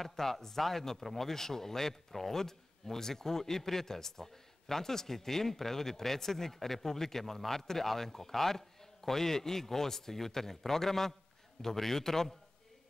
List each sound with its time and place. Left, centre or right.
0.0 s speech: centre